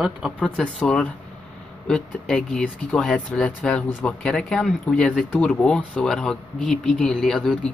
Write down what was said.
A processzor 5 GHz-re lett felhúzva kereken, ugye ez egy turbo, szóval ha a gép igényli, az 5